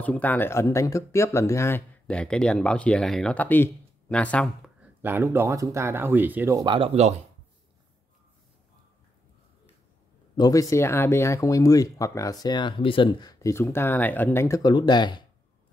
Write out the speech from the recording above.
Chúng ta lại ấn đánh thức tiếp lần thứ hai để cái đèn báo chìa này nó tắt đi là xong. Là lúc đó chúng ta đã hủy chế độ báo động rồi. Đối với xe AB 2020 hoặc là xe Vision thì chúng ta lại ấn đánh thức vào nút đề.